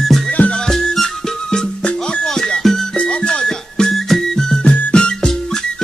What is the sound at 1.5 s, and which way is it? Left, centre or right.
Music, left.